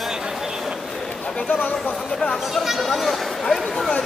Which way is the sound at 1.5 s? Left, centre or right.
Left.